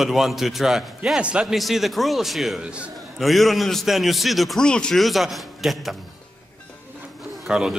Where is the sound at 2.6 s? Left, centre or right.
Centre.